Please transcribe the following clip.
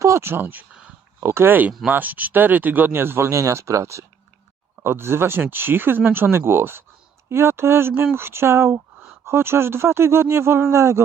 Począć. Okej, masz 4 tygodnie zwolnienia z pracy. Odzywa się cichy, zmęczony głos. Ja też bym chciał chociaż 2 tygodnie wolnego.